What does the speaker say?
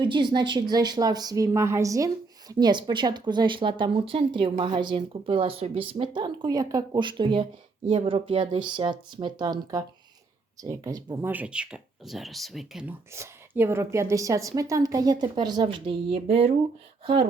Тоді, значить, зайшла в свій магазин. Ні, спочатку зайшла там у центрі в магазин, купила собі сметанку, яка коштує євро 50 сметанка. Це якась бумажечка, зараз викину. Євро 50 сметанка, я тепер завжди її беру.